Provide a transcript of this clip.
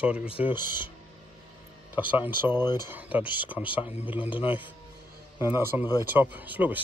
It was this. That sat inside, that just kind of sat in the middle underneath. And that's on the very top. It's a little bit